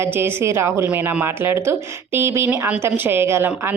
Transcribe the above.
జేసీ రాహుల్ మీనా మాట్లాడుతూ టీబీని అంతం చేయగలం.